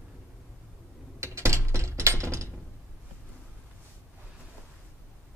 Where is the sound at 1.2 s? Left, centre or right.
Right.